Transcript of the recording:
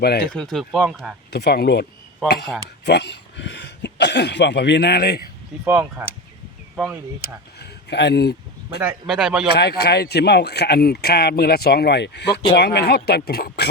บ่ได้ ถือฟ้องค่ะ จะฟ้องโลด ฟ้องค่ะ ฟ้อง ฟ้องปวีณาเลย ที่ฟ้องค่ะ ฟ้องอีหลีค่ะ อัน ไม่ได้ไม่ได้มายอม ขายสิมาเอาอันค่ามื้อละ200 บ่เกี่ยว ของแม่นเฮาตัด